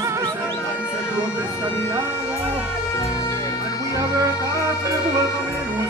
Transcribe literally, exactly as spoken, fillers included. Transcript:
And we are work hard for the goal coming.